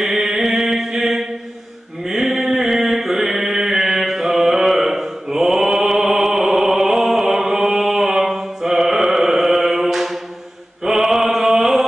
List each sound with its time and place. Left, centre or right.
0.0 s mantra: centre
10.9 s chant: centre